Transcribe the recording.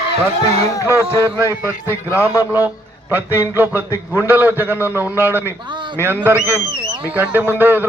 ప్రతి ఇంట్లో చేరిన ప్రతి గ్రామంలో, ప్రతి ఇంట్లో, ప్రతి గుండెలో జగనన్న ఉన్నాడని మీ అందరికీ మీ కంటి ముందే.